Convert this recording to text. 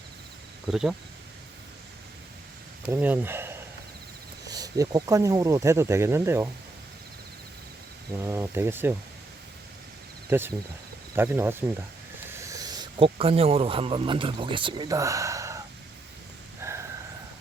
그러죠? 그러면 이 곡간형으로 돼도 되겠는데요. 되겠어요. 됐습니다. 답이 나왔습니다. 곡간형으로 한번 만들어 보겠습니다.